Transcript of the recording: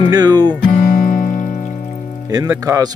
New in the cosmos.